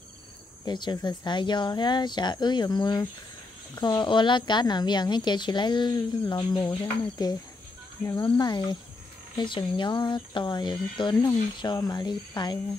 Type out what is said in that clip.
Ces tseem xav xav yos thiab tsam wb yuav mus kho ua laj kab nam vias thiab ces tsis laib los mus thiab no ces nws maj maj thiab tseem nyob tos yuav tua noog tso mam li pais.